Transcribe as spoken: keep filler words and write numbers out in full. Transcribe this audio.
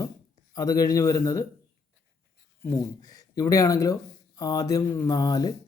അത് കഴിഞ്ഞ് വരുന്നത് മൂന്ന്. ഇവിടെയാണെങ്കിലോ ആദ്യം നാല്.